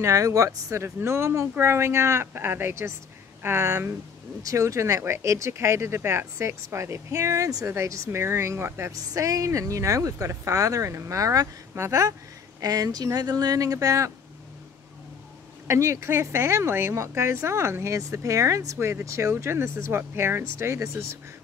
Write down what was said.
Know, what's sort of normal growing up? Are they just children that were educated about sex by their parents? Are they just mirroring what they've seen? And, you know, we've got a father and a mother, and, you know, they're learning about a nuclear family and what goes on. Here's the parents, we're the children. This is what parents do. This is